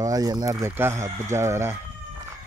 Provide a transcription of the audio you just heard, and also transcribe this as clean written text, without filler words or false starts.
Va a llenar de cajas, pues ya verá.